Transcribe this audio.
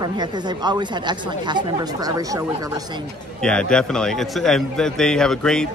From here, because they've always had excellent cast members for every show we've ever seen. Yeah, definitely. And they have a great